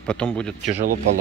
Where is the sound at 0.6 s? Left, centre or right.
Right.